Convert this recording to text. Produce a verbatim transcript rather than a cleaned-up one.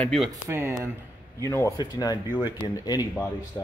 Buick fan, you know a fifty-nine Buick in any body style.